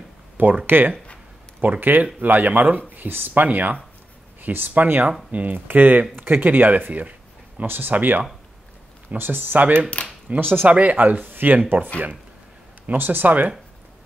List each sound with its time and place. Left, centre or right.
0.7 s speech: right
10.7 s speech: right
12.8 s speech: right